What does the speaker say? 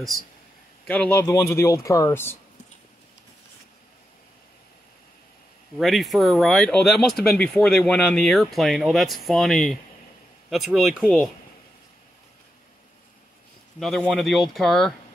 Gotta love the ones with the old cars. Ready for a ride? Oh, that must have been before they went on the airplane. Oh, that's funny. That's really cool. Another one of the old car.